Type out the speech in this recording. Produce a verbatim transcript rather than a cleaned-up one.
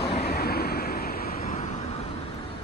(no speech)